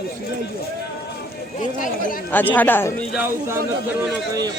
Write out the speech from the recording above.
આ જાડા. જાવ કામ નથી કરવાનો કઈ.